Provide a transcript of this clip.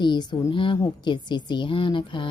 40567445 นะคะ